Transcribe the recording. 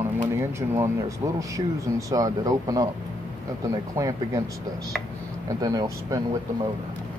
And when the engine runs, there's little shoes inside that open up, and then they clamp against this, and then they'll spin with the motor.